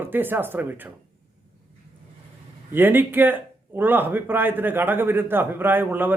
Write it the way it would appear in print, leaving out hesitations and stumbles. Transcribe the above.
പ്രത്യയശാസ്ത്ര വീക്ഷണം. എനിക്ക് ഉള്ള അഭിപ്രായത്തിന് ഘടകവിരുദ്ധ അഭിപ്രായമുള്ളവർ.